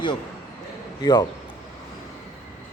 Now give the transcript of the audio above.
Yok. Yok.